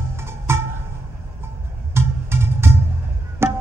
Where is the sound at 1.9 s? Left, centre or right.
Right.